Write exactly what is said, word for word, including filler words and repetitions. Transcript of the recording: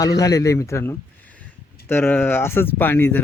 चालू झालेलं आहे मित्रांनो. तर अ, असंच पाणी जर.